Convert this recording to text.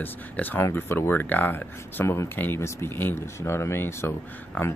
That's hungry for the word of God. Some of them can't even speak English, you know what I mean? So I'm